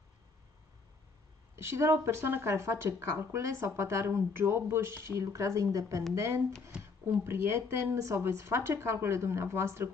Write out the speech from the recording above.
Și de la o persoană care face calcule sau poate are un job și lucrează independent cu un prieten sau veți face calcule dumneavoastră.